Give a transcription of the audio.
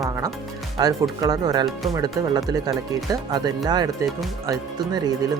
വാങ്ങണം. ആ ഒരു ഫുഡ് കളർ ഒരല്പം എടുത്ത് വെള്ളത്തിൽ കലക്കിയിട്ട് അതെല്ലായിടത്തേക്കും എത്തുന്ന രീതിയിൽ.